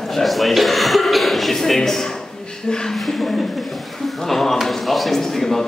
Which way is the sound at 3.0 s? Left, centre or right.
Centre.